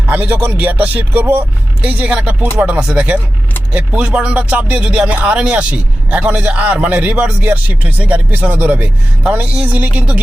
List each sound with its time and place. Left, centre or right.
0.1 s speech: centre